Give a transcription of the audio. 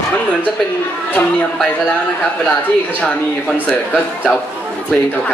มันเหมือนจะเป็นธรรมเนียมไปซะแล้วนะครับ เวลาที่คชามีคอนเสิร์ตก็จะเอาเพลงเก่าๆ